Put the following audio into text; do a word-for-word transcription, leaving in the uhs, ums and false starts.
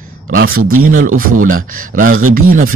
رافضين الأفولة، راغبين في.